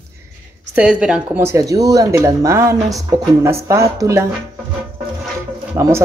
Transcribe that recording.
Ustedes verán cómo se ayudan de las manos o con una espátula. Vamos a